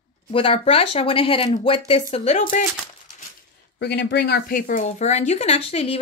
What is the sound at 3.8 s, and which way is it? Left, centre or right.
Speech, left.